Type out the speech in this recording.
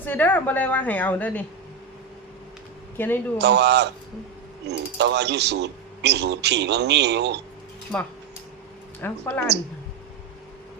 ซื้อเด้อบ่ได้ว่าให้เอาเด้อนี่ เขียนให้ดู แต่ว่าอยู่สูตรพี่มันมีอยู่ บ่เอาก็ลั่น